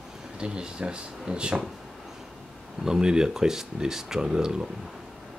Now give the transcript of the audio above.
I think he's just in shock. Normally they struggle a lot.